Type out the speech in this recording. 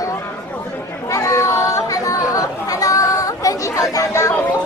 Hello，Hello，Hello，跟镜头打招呼。